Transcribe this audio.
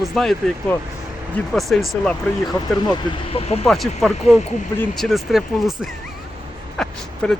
Знаєте, як то дід Василь з села приїхав в Тернопіль, побачив парковку, блін, через три полоси. Перед